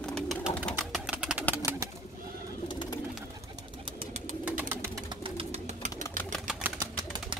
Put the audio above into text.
(no speech)